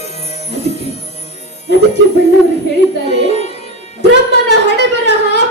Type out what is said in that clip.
ಅದಕ್ಕೆ ಬಲ್ಲವರು ಹೇಳಿದ್ದಾರೆ, ಬ್ರಹ್ಮನ ಹಣೆ ಬರಹ.